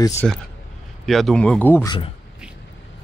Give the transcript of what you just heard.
Я думаю, глубже.